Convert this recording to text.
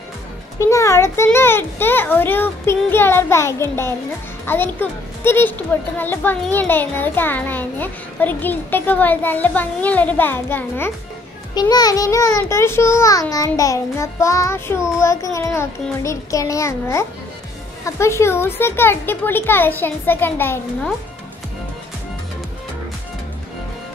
പിന്നെ അവിടെ തന്നെ ആയിട്ട് ഒരു pink colour bag ഉണ്ടായിരുന്നു. അതെനിക്ക് ഒത്തിരി ഇഷ്ടപ്പെട്ടു. നല്ല ഭംഗിയുണ്ടായിരുന്നു അത് കാണാൻ. ഒരു ഗിൽട്ടൊക്കെ പോലെ നല്ല ഭംഗിയുള്ളൊരു ബാഗാണ്. പിന്നെ അനിയന് വന്നിട്ടൊരു ഷൂ വാങ്ങാനുണ്ടായിരുന്നു. അപ്പോൾ ആ ഷൂ ഒക്കെ ഇങ്ങനെ നോക്കിക്കൊണ്ടിരിക്കുകയാണ് ഞങ്ങൾ. അപ്പോൾ ഷൂസൊക്കെ അടിപൊളി കളക്ഷൻസൊക്കെ ഉണ്ടായിരുന്നു.